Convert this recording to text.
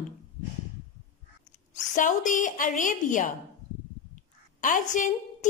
Saudi Arabia, Argentina.